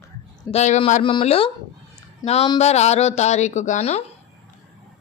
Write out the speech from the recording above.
దైవ మర్మములు నవంబర్ 6వ తారీఖు గాను.